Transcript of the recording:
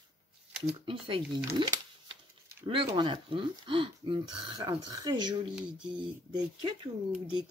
Donc une feuille Lily, le grand napperon, oh, un très joli die cut ou des.